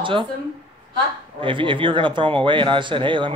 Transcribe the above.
Awesome. Huh? If you're gonna throw them away and I said, hey, let me.